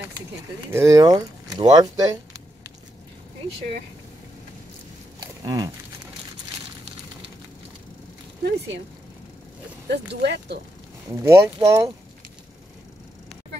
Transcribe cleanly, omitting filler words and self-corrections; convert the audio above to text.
Mexican cookies. Here they are. Duarte. Are you sure? Mm. Let me see them. That's Dueto. Duarte.